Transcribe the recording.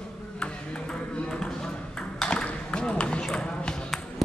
Ooh, good shot.